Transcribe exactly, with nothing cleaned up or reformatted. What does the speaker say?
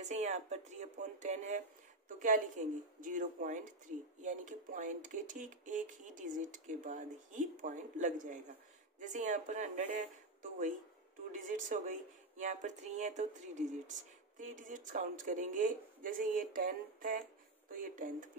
जैसे यहाँ पर three upon ten है तो क्या लिखेंगे, zero point three, यानी कि पॉइंट के ठीक एक ही डिजिट के बाद ही पॉइंट लग जाएगा। जैसे यहाँ पर हंड्रेड है तो वही टू डिजिट्स हो गई, यहाँ पर थ्री है तो three digits, three digits count करेंगे। जैसे ये टेंथ है तो ये टेंथ।